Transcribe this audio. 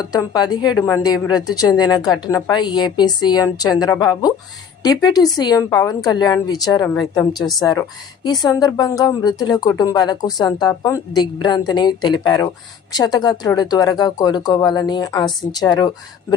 మొత్తం 17 మంది మృతి చెందిన ఘటనపై AP CM Chandrababu, deputy CM Pawan Kalyan విచారం వ్యక్తం చేశారు. ఈ సందర్భంగా మృతుల కుటుంబాలకు సంతాపం, దిగ్భ్రాంతిని తెలిపారు. క్షతగాత్రుడు త్వరగా కోలుకోవాలని ఆశించారు.